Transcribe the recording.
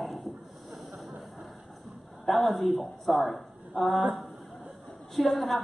That one's evil, sorry. She doesn't have